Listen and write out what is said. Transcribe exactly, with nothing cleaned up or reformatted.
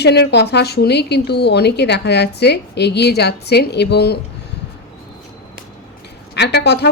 কথা শুনেই কিন্তু অনেকে দেখা যাচ্ছে এগিয়ে যাচ্ছেন। এবং একটা কথা।